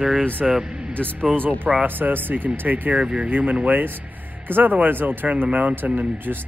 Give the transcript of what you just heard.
There is a disposal process so you can take care of your human waste, because otherwise they'll turn the mountain and just